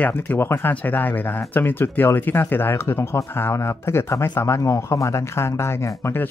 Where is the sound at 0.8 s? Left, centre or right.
Left.